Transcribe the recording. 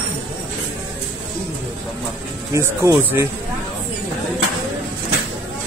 Mi scusi?